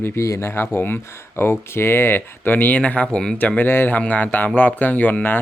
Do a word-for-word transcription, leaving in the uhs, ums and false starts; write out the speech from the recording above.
พี่ๆนะครับผมโอเค ตัวนี้นะครับผมจะไม่ได้ทำงานตามรอบเครื่องยนต์นะ